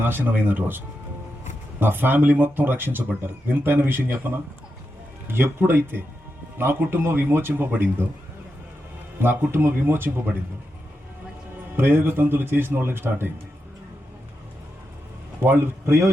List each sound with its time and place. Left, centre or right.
0.0 s speech: right
1.8 s speech: right
5.3 s speech: right
9.1 s speech: right
11.8 s speech: right
15.4 s speech: right